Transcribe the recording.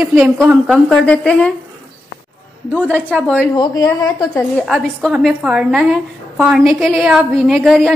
Flame को हम कम कर देते हैं। दूध अच्छा बॉईल हो गया है, तो चलिए अब इसको हमें फाड़ना है। फाड़ने के लिए आप विनेगर या